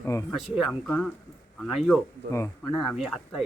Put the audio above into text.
मातशें आमकां हांगा यो म्हणून आमी आत्तां.